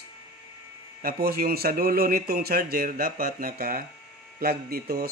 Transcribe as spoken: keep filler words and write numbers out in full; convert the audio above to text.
Tapos yung sa dulo nitong charger dapat naka-plug dito.